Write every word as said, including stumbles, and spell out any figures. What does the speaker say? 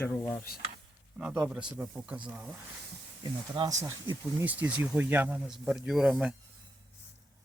Керувався. Вона добре себе показала. І на трасах, і по місті з його ямами, з бордюрами.